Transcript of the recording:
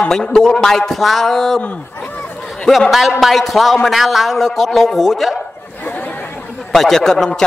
មិញដួលបែកថ្លើម វាមិនដែលបែកថ្លើមឯណាឡើងលើកុដិលោករួច បើចេះគិតក្នុងចិត្ត។